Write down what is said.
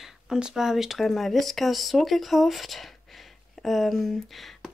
Und zwar habe ich dreimal Whiskas so gekauft.